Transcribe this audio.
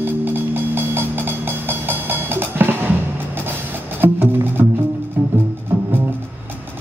(no speech)